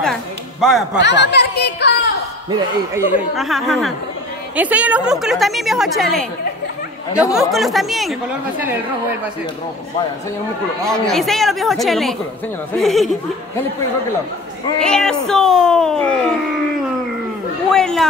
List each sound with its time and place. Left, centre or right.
0.0 s a sound: centre
1.0 s a sound: left
2.5 s a woman's voice: centre
10.8 s a woman's voice: centre
14.8 s a woman's voice: centre
17.6 s speech: centre